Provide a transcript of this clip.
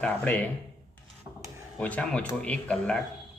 તો આપણે ઓછામાં ઓછો 1 કલાક.